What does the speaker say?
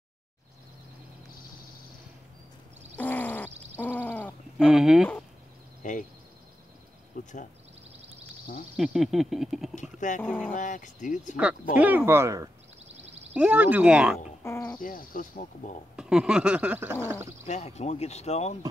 Hey, what's up? Huh? Kick back and relax, dude. Smoke a bowl. Peanut butter. What do you want? Smoke a bowl. Yeah, go smoke a bowl. Kick back. You want to get stoned?